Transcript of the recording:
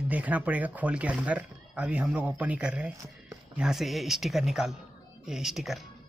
देखना पड़ेगा खोल के अंदर। अभी हम लोग ओपन ही कर रहे हैं। यहाँ से ये स्टिकर निकाल, ये स्टिकर।